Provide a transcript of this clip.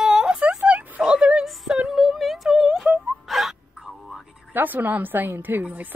Oh, this is like father and son moment. Oh. That's what I'm saying too. Like,